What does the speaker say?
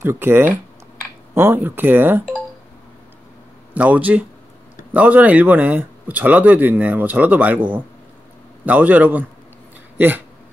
이렇게 이렇게 나오지? 나오잖아요. 1번에. 뭐 전라도에도 있네. 뭐 전라도 말고 나오죠, 여러분. 예.